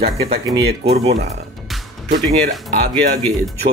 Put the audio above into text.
যাকে তাকে নিয়ে করব না। শুটিংয়ের আগে আগে।